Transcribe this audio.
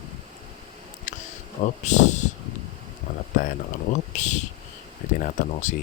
Oops. Hanap tayo ng ano. Oops. May tinatanong si